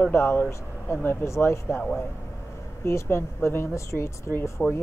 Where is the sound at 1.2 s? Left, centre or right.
Left.